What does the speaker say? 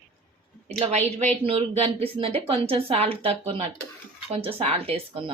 ఇట్లా white white నురుగు కనిపిస్తుంది అంటే కొంచెం సాల్ట్ తక్కువ ఉన్నట్టు, కొంచెం సాల్ట్ వేసుకుందాం.